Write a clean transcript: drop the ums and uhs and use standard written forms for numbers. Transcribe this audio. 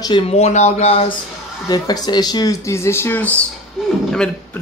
Actually, more now, guys. They fix the issues, these issues. I mean,